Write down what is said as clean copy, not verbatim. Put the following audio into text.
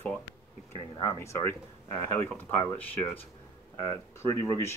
Canadian Army, sorry, helicopter pilot shirt. Pretty rugged.